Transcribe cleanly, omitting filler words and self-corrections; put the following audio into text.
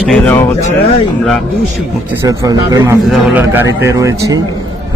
নিয়ে যাওয়া হচ্ছে। আমরা মুফতি সৈয়দ ফয়জুল করিম হাফিজাহুল্লাহর গাড়িতে রয়েছি।